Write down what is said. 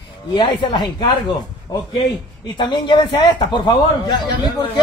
Y ahí se las encargo, ok. Y también llévense a esta, por favor. ¿Y a mí por qué?